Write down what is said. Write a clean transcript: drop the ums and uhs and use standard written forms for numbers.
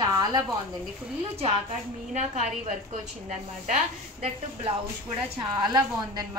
చాలా బాగుందండి. Full jacquard meenakari work వచ్చిందనమాట. That blouse కూడా చాలా బాగుందన్నమాట.